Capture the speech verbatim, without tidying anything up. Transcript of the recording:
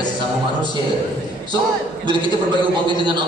Sesama manusia. So, bila kita perbaiki hubungan dengan